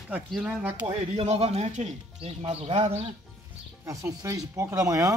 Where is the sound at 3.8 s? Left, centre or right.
Right.